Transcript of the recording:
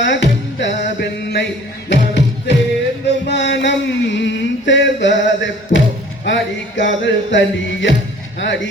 கண்ட பெண்ணை நானும் சேர்ந்து மனம் சேர்வதெப்போ? அடி காதல் தனிய அடி.